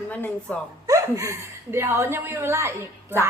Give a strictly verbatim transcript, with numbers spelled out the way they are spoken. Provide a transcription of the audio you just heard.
มาหนึ่งสอง เดี๋ยวยังมีเวลาอีกหลาย